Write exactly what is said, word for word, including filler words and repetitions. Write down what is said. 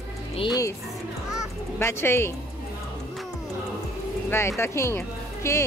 Isso. Bate aí. Vai, toquinho. Aqui.